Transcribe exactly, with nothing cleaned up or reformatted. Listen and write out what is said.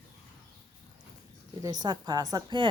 สิได้ซักผ้าซักแพร